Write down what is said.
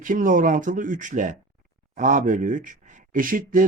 Kimle orantılı? 3 ile. A bölü 3 eşittir.